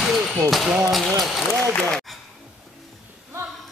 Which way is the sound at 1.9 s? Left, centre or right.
Centre.